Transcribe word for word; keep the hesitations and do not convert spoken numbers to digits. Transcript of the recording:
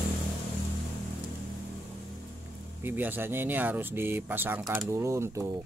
Tapi biasanya ini harus dipasangkan dulu untuk